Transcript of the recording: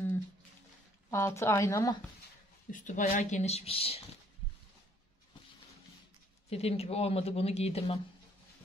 Altı aynı ama üstü bayağı genişmiş. Dediğim gibi olmadı, bunu giydirmem.